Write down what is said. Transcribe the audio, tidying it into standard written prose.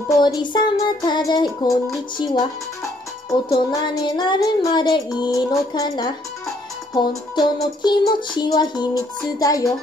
ボディ様ただこんにちは。大人になるまでいいのかな。本当の気持ちは秘密だよ。